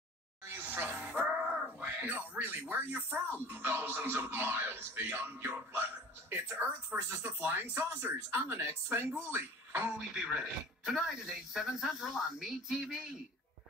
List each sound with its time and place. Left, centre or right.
0.5 s a sound: right
1.8 s speech: right
9.9 s speech: centre